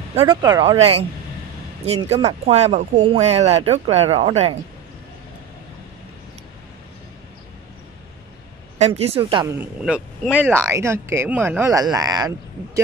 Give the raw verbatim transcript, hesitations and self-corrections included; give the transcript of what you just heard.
Nó rất là rõ ràng. Nhìn cái mặt hoa và khuôn hoa là rất là rõ ràng. Em chỉ sưu tầm được mấy loại thôi, kiểu mà nó lạ lạ.